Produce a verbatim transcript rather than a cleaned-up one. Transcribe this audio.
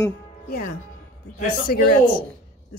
Yeah. The That's cigarettes. old. The